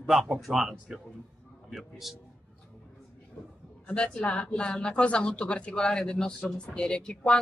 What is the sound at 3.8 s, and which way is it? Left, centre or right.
Speech, centre.